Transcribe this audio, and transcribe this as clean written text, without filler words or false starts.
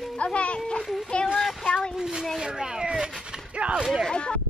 Okay, Kayla, Callie, and Janae are out. You're all weird.